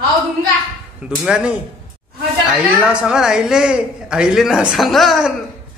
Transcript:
हो, दुंगा. दुंगा नाही. आईला नाव सांगा ना, आईले, आईले नाव सांगा.